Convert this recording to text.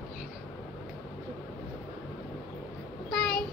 Bye.